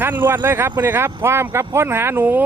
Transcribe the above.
ขั้นลวดเลยครับวันนี้ครับพร้อมกับค้นหาหนู